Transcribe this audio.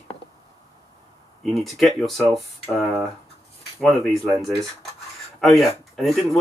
You need to get yourself one of these lenses. Oh yeah, and it didn't work.